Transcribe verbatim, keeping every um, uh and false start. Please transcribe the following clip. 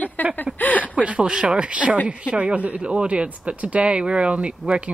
Which will show, show, show your little audience. But today we're only working.